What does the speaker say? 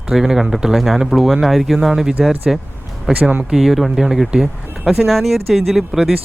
ഡ്രൈവിന് കണ്ടിട്ടുള്ളത്. ഞാൻ ബ്ലൂ തന്നെ ആയിരിക്കും എന്നാണ് വിചാരിച്ചത്. പക്ഷേ നമുക്ക് ഈ ഒരു വണ്ടിയാണ് കിട്ടിയത്. പക്ഷേ ഞാൻ ഈ ഒരു ചേഞ്ചിൽ പ്രതീക്ഷിച്ച.